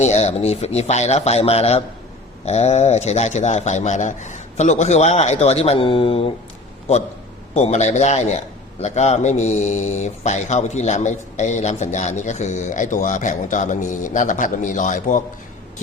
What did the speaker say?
นี่เออมันมีไฟแล้วไฟมาแล้วครับ เออใช้ได้ใช้ได้ไฟมาแล้ว สรุปก็คือว่าไอ้ตัวที่มัน กดปุ่มอะไรไม่ได้เนี่ย แล้วก็ไม่มีไฟเข้าไปที่แรมไอ้แรมสัญญาณนี่ก็คือไอ้ตัวแผงวงจรมันมีหน้าสัมผัสมันมีรอยพวก